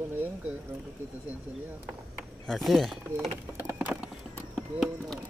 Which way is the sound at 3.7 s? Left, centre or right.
Centre.